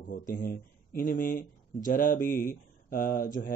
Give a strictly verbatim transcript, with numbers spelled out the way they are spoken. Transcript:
होते हैं। इनमें ज़रा भी जो है।